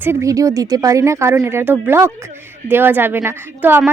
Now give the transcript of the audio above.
Video দিতে পারি না, কারণ এটা তো ব্লগ, দেওয়া যাবে না। তো আমার।